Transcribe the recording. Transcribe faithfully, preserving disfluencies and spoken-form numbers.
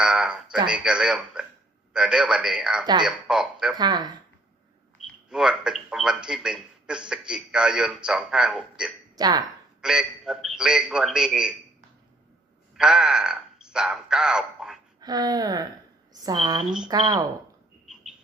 อ่าตอนนี้ก็เริ่มแต่เด้อบัดนี้อ่า จ้ะ เตรียมพร้อมเด้อ ค่ะ งวดประจำวันที่หนึ่งพฤศจิกายนสองห้าหกเจ็ด จ้ะ เลขเลขงวดนี้ห้าสามเก้า ห้าสามเก้า